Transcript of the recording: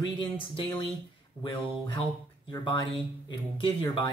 Ingredients daily will help your body. It will give your body.